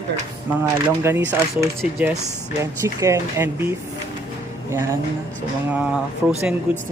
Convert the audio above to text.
Mga longganisa or sausages, yan, chicken and beef. Yan. So mga frozen goods.